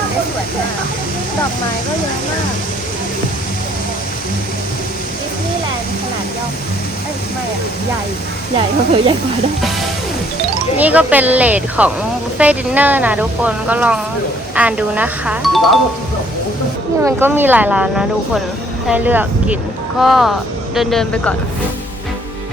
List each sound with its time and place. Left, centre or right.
10.8 s speech: centre
17.0 s speech: centre